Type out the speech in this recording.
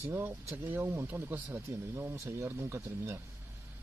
Si no, ya que lleva un montón de cosas a la tienda y no vamos a llegar nunca a terminar.